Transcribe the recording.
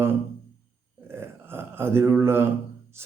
അതിലുള്ള.